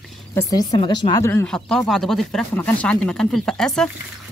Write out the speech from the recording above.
بس لسه ما جاش ميعاده لأن حطاه بعد بيض الفراخ، فما كانش عندي مكان في الفقاسه.